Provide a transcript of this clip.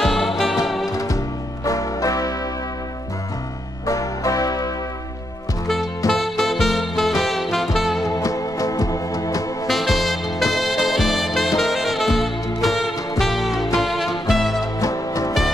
(no speech)